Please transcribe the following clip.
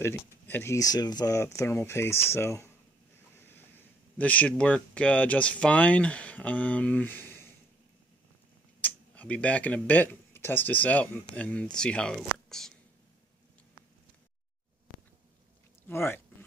Adhesive thermal paste, so this should work just fine. I'll be back in a bit, test this out and see how it works. Alright,